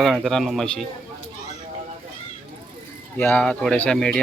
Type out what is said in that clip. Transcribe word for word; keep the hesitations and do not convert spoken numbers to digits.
बघा मित्रांनो, म्हशी या थोड्याशा मीडियम.